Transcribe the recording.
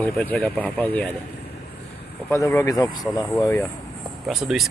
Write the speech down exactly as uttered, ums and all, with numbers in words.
Pra entregar pra rapaziada. Vou fazer um vlogzão, pessoal, na rua aí, ó. Praça do